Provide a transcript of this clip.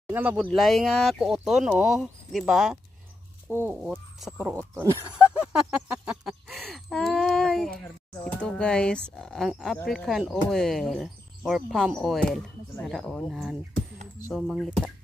Na mabudlay nga kuoton, oh, di ba? Kuot sa kuruoton. Ay, ito guys, ang African oil or palm oil. Naraonan. So mangita.